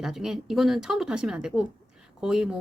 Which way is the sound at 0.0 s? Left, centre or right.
Centre.